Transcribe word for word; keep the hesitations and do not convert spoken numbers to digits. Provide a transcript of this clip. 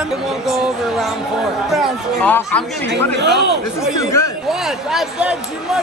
It won't go over round four. Round four. Uh, I'm getting funny, bro. This is too good. Watch, I bet you money.